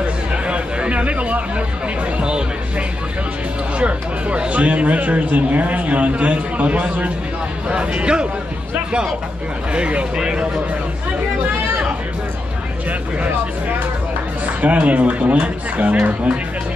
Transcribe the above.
I mean, I make a lot more for people paying for coaching. Sure, of course. Jim Richards and Aaron, you're on deck. Budweiser. Go! Go! There you go. Skylar with the win. Skylar with the win.